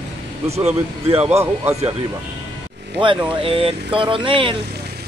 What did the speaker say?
No solamente de abajo hacia arriba. Bueno, el coronel.